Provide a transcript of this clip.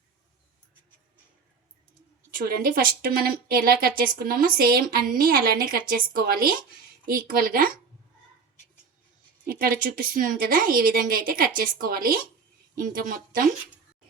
చూడండి, ఫస్ట్ మనం ఎలా కట్ చేసుకున్నామో సేమ్ అన్నీ అలానే కట్ చేసుకోవాలి ఈక్వల్గా. ఇక్కడ చూపిస్తున్నాను కదా, ఈ విధంగా అయితే కట్ చేసుకోవాలి. ఇంకా మొత్తం.